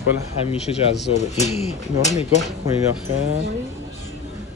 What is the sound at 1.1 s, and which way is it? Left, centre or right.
Speech, left.